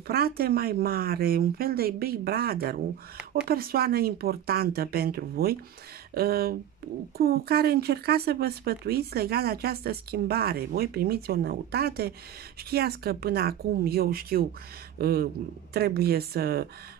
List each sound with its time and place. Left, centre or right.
0.0 s speech: right